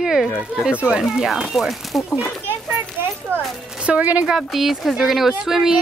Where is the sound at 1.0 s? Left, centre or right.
Centre.